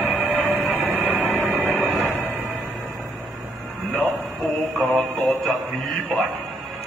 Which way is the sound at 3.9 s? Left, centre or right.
Centre.